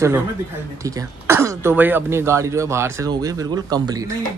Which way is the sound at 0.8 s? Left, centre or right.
Centre.